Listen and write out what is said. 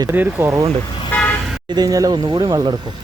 ചെറിയൊരു കുറവുണ്ട്. ചെയ്ത് കഴിഞ്ഞാൽ ഒന്നുകൂടി വെള്ളം എടുക്കും.